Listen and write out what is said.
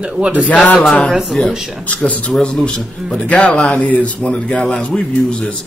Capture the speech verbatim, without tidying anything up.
The Well, discuss it to guideline, yeah, resolution. discuss it to resolution. But the guideline is, one of the guidelines we've used is